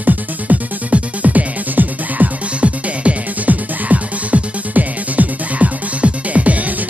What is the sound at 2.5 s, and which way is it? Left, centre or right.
Music, right.